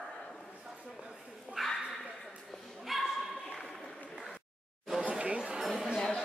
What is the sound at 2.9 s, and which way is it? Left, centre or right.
Dog, centre.